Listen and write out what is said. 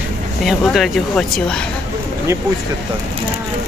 Меня в Белграде ухватило. Не пустят так.